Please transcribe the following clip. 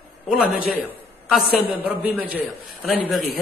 والله ما جاية، قسما بربي ما جاية. راني باغي.